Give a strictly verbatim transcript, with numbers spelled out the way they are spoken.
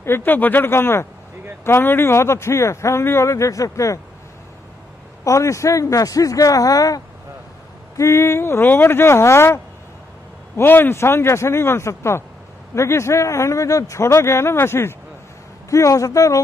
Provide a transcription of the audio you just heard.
एक तो बजट कम है, कॉमेडी बहुत अच्छी है, फैमिली वाले देख सकते हैं। और इससे एक मैसेज गया है कि रोबोट जो है वो इंसान जैसे नहीं बन सकता, लेकिन इसे एंड में जो छोड़ा गया ना मैसेज कि हो सकता है।